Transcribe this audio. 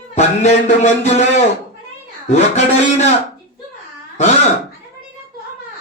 12 మందిలో ఒకడైన.